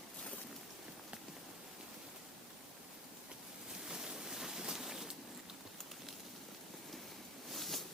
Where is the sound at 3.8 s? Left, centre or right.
Right.